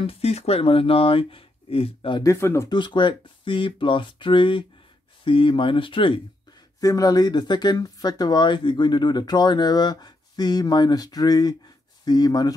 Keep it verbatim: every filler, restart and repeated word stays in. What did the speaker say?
C squared minus nine is a difference of two squared, c plus three, c minus three. Similarly, the second factorize is going to do the trial and error, c minus three, c minus